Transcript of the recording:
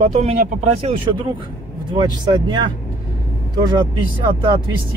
Потом меня попросил еще друг в 2 часа дня тоже отвезти.